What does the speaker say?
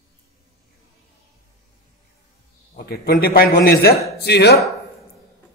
Okay, 20.1 is there. See here.